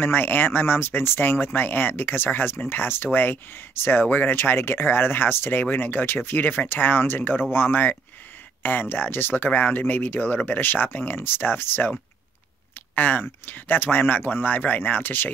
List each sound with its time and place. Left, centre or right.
0.0 s speech: left
12.9 s speech: left